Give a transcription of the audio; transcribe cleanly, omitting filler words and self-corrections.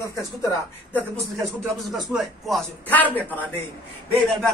Dadka isku diraa, dadka muslimka isku diraa, muslimka isku diraa, kuwaas kaar bay qabaan. Baby.